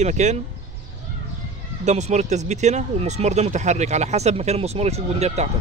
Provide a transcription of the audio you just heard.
مكان. ده مسمار التثبيت هنا، والمسمار ده متحرك على حسب مكان المسمار اللي في البنديه بتاعتك.